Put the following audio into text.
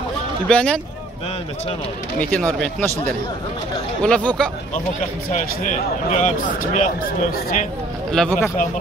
البنان؟ 240. 240، 12 درهم. و l'avocat؟ L'avocat 25، نبيعوها ب 600، 560. L'avocat.